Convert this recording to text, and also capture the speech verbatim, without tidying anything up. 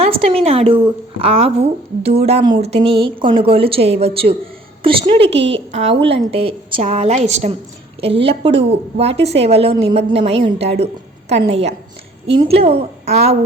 జన్మాష్టమి నాడు ఆవు దూడ మూర్తిని కొనుగోలు చేయవచ్చు. కృష్ణుడికి ఆవులంటే చాలా ఇష్టం. ఎల్లప్పుడూ వాటి సేవలో నిమగ్నమై ఉంటాడు కన్నయ్య. ఇంట్లో ఆవు.